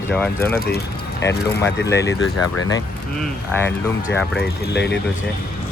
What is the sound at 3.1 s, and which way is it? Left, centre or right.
Speech, centre.